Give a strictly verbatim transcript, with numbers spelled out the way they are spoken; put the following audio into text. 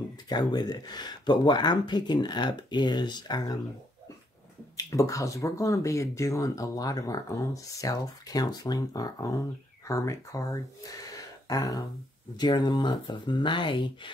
To go with it. But what I'm picking up is, um, because we're gonna be doing a lot of our own self-counseling, our own Hermit card, um, during the month of May.